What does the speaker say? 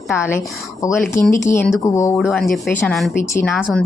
ఒకరి కిందికి ఎందుకు పోవుడు అని చెప్పేసి అని అనిపించి నా సొంత.